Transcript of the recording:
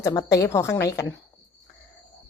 จะมาเตะผ่อข้างในกั๋น